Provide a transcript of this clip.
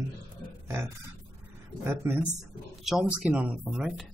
F. That means Chomsky normal form, right?